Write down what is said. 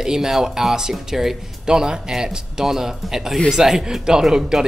Email our secretary, Donna, at donna@ousa.org.nz.